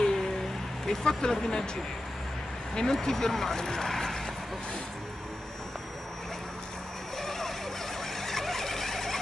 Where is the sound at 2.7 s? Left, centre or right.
Centre.